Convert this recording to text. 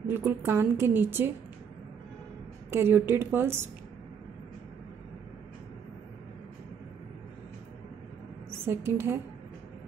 बिल्कुल कान के नीचे carotid pulse. Second है।